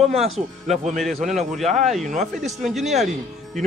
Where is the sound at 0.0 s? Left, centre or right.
Right.